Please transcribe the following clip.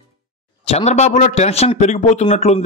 చంద్రబాబులో tension పెరిగిపోతున్నట్లుంది.